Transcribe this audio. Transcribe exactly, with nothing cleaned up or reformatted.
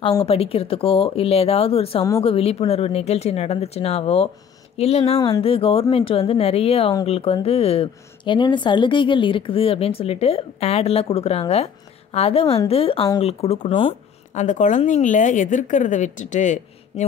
அவங்க படிக்கிறதுக்கோ, இல்லை ஏதாவது ஒரு சமூக விழிப்புணர்வு நிகழ்ச்சி நடந்துச்சுனாவோ, இல்லைன்னா வந்து கவர்மெண்ட் வந்து நிறைய அவங்களுக்கு வந்து என்னென்ன சலுகைகள் இருக்குது அப்படின்னு சொல்லிட்டு ஆடெல்லாம் கொடுக்குறாங்க. அதை வந்து அவங்களுக்கு கொடுக்கணும். அந்த குழந்தைங்கள எதிர்க்கிறத விட்டுட்டு. நீ.